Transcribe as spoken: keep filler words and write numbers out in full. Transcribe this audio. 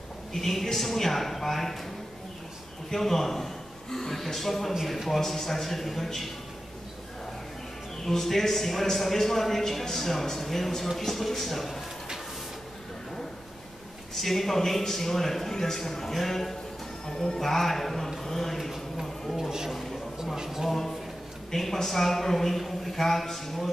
E tem testemunhado, Pai, o Teu nome, para que a sua família possa estar servindo a Ti. Nos dê, Senhor, essa mesma dedicação, essa mesma, Senhor, disposição. Se eventualmente, Senhor, aqui nesta manhã, algum pai, alguma mãe, algum avô, alguma avó, tem passado por um momento complicado, Senhor,